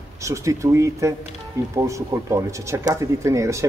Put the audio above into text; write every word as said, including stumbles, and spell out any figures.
Sostituite il polso col pollice, cercate di tenere, se